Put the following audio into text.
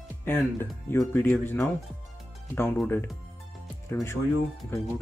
And your PDF is now downloaded. Let me show you. If I go